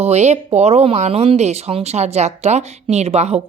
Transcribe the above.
হয়ে পরম আনন্দে সংসার যাত্রা নির্বাহ।